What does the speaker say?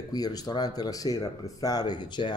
Qui al ristorante la sera, apprezzare che c'è.